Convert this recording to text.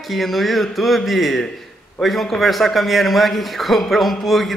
Aqui no YouTube. Hoje vamos conversar com a minha irmã aqui que comprou um pug.